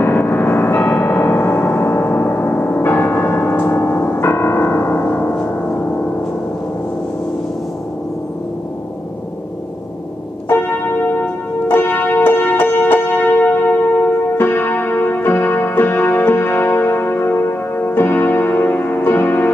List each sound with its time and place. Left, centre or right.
0.0 s music: left
11.6 s music: left